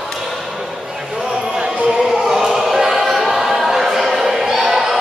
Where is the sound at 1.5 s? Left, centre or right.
Right.